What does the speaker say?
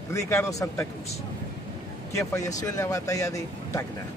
Ricardo Santa Cruz, quien falleció en la batalla de Tacna.